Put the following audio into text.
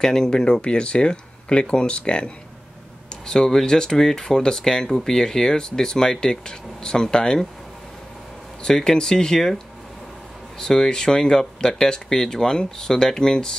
Scanning window appears here. Click on scan. So we'll just wait for the scan to appear here. This might take some time. So you can see here, so it's showing up the test page 1. So that means